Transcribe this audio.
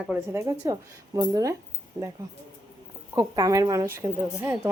করেছে, দেখেছো বন্ধুরা? দেখো খুব কামের মানুষ কিন্তু, হ্যাঁ।